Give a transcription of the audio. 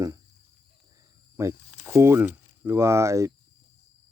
ไม้คูนหรือว่าไอ้